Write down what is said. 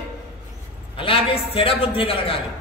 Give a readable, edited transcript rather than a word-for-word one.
అలాగే స్థిర బుద్ధి కలగాలి.